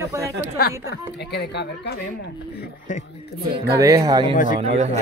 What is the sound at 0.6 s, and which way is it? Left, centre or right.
Speech, left.